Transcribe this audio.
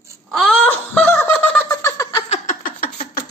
Oh!